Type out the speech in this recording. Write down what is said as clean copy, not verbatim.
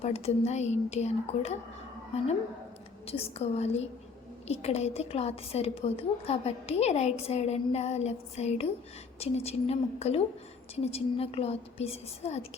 పడుతుందా ఏంటి అని కూడా మనం చూసుకోవాలి. ఇక్కడైతే క్లాత్ సరిపోదు కాబట్టి right side and left side చిన్న చిన్న ముక్కలు, చిన్న చిన్న క్లాత్ పీసెస్.